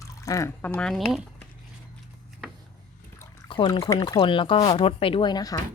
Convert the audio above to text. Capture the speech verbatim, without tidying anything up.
อ่า ประมาณนี้ คนคนคนแล้วก็รดไปด้วยนะคะ